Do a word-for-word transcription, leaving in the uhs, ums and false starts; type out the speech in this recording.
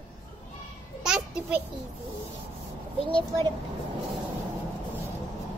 That's super easy. Bring it for the.